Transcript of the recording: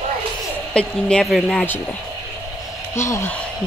But you never imagined that.